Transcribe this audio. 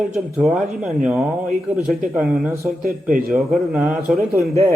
좀 더 하지만요. 이 급의 절대강은 쏜테페죠. 그러나 소렌토인데.